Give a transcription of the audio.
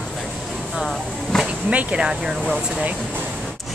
Make it out here in the world today.